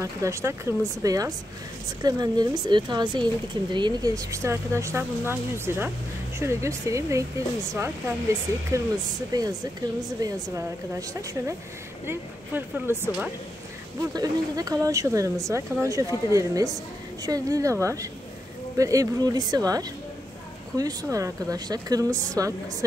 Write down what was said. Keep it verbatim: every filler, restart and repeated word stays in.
Arkadaşlar kırmızı beyaz siklamenlerimiz taze yeni dikimdir. Yeni gelişmiştir arkadaşlar. Bunlar yüz lira. Şöyle göstereyim. Renklerimiz var. Pembesi, kırmızısı, beyazı, kırmızı beyazı var arkadaşlar. Şöyle bir de fırfırlısı var. Burada önünde de kalanşolarımız var. Kalanşo fidelerimiz. Şöyle lila var. Böyle ebrulisi var. Koyusu var arkadaşlar. Kırmızısı var.